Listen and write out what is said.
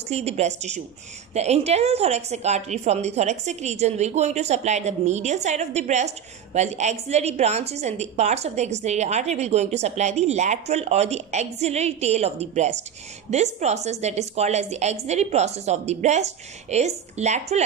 The breast tissue. The internal thoracic artery from the thoracic region will going to supply the medial side of the breast, while the axillary branches and the parts of the axillary artery will going to supply the lateral or the axillary tail of the breast. This process, that is called as the axillary process of the breast, is lateral.